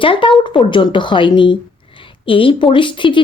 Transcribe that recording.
Result out পর্যন্ত হয়নি। এই পরিস্থিতি।